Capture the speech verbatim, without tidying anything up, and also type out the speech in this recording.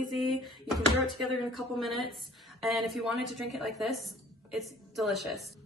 Easy, you can throw it together in a couple minutes, and if you wanted to drink it like this, it's delicious.